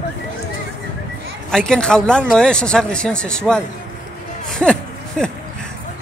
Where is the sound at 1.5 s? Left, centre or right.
Centre.